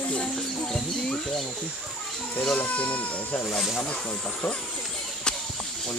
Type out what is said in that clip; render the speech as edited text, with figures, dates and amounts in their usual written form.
Trajimos, se quedan aquí, pero las tienen, o sea, las dejamos con el pastor.